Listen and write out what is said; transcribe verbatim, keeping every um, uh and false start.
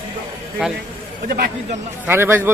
ওই যে বাকির জন্য। সাড়ে বাইশ।